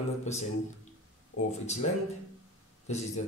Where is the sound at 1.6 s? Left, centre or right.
Centre.